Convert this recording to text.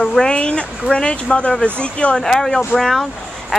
Lorraine Grinage, mother of Ezekiel and Ariel Brown.